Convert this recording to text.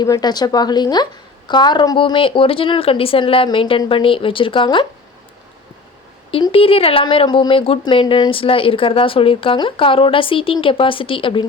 Touch-up ஆகலைங்க. Car ரொம்பவுமே original கண்டிஷனில் maintain பண்ணி வச்சுருக்காங்க. இன்டீரியர் எல்லாமே ரொம்பவுமே குட் மெயின்டெனன்ஸில் இருக்கிறதா சொல்லியிருக்காங்க. காரோட சீட்டிங் கெப்பாசிட்டி அப்படின்னு.